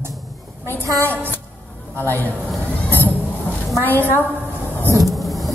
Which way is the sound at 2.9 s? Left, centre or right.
Left.